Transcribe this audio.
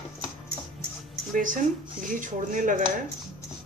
बेसन घी छोड़ने लगा है।